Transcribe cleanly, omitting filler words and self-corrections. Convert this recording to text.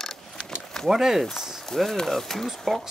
What else? Well, a fuse box.